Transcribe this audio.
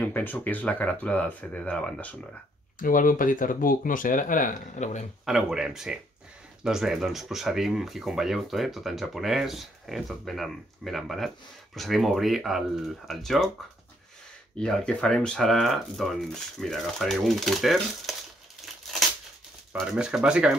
Penso que és la caràtula del CD de la banda sonora. Igual ve un petit artbook, no sé, ara ho veurem. Ara ho veurem, sí. Doncs bé, doncs procedim, aquí com veieu, tot en japonès, tot ben embalat. Procedim a obrir el joc i el que farem serà, doncs, mira, agafaré un cúter, per més que, bàsicament.